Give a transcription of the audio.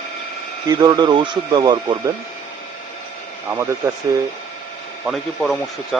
কী ধরনের ঔষধ ব্যবহার করবেন, আমাদের কাছে অনেকে পরামর্শ চান।